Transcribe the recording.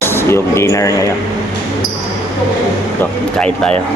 Yung dinner ngayon. Ito, kain tayo.